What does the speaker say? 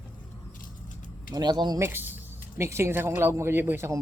Muna akong mixing sa akong laog mga kajiboy sa akong.